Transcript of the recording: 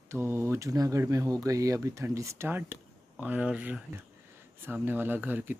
तो जूनागढ़ में हो गई अभी ठंडी स्टार्ट और सामने वाला घर।